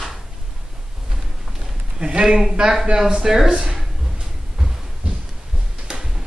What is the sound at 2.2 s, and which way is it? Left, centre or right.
Speech, centre.